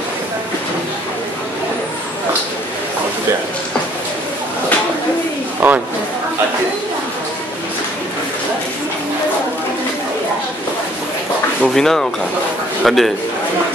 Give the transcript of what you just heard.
Gilberto. Onde? Aqui. Não vi não, cara. Cadê?